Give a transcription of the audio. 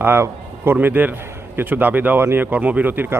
কর্মীদের কিছু দাবি দাওয়া নিয়ে কর্মবিরতির।